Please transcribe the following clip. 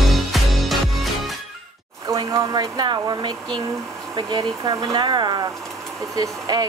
Going on right now, we're making spaghetti carbonara. This is egg.